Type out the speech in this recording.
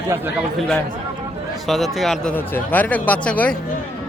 6 হাজার থেকে 8 দাঁত হচ্ছে। ভাই, এটা বাচ্চা কই?